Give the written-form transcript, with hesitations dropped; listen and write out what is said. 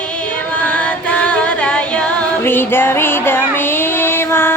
વિધ વિધ મેવા.